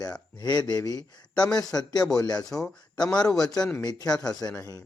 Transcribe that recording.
હે દેવી, તમે સત્ય બોલ્યા છો, તમારું વચન મિથ્યા થશે નહીં.